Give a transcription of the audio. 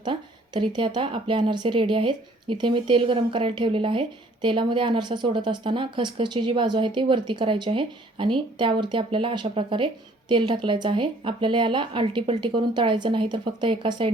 तर इथे आता आपले अनारसे रेडी आहेत. इथे मी तेल गरम करायला ठेवलेलं आहे. तेलामध्ये अनारसा सोडत असताना खसखसची जी बाजू आहे ती वरती करायची आहे आणि त्यावरती आपल्याला अशा प्रकारे तेल ढकलायचं आहे. आपल्याला याला आलटीपलटी करून तळायचं नाही, तर फक्त एका साईड.